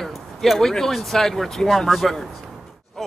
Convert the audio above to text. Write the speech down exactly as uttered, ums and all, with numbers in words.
Yeah, we can go inside where it's warmer, but.